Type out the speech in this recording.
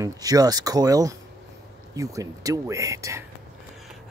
Just Coil, you can do it.